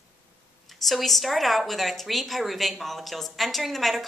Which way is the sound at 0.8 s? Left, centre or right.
Centre.